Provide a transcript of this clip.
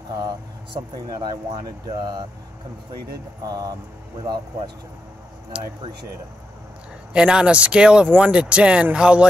Something that I wanted completed without question, and I appreciate it. And on a scale of 1 to 10, how